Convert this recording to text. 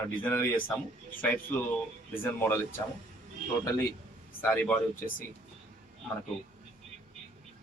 Designer చేస్తాము. Stripes design model ఇచ్చాము. Totally sari body వచ్చేసి మనకు.